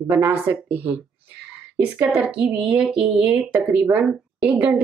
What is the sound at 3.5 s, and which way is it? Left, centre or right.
Speech, right.